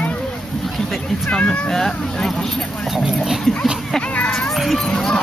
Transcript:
Look at it, its helmet.